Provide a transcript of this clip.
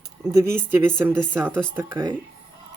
280 ось такий.